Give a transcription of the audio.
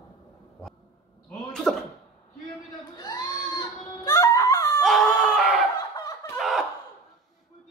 와. 좋다. 기회입니다.